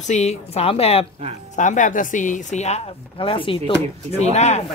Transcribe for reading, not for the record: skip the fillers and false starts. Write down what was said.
สี่สามแบบสามแบบแต่สี่สี่อะแล้วสี่ตัวสี่หน้า